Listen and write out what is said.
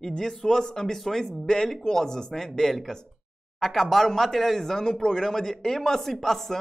E de suas ambições belicosas, né? Bélicas. Acabaram materializando um programa de emancipação.